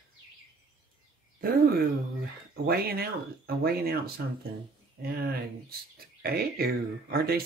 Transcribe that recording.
Ooh, weighing out something. Yeah, ew. Are they